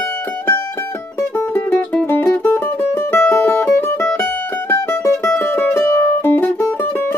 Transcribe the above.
(no speech)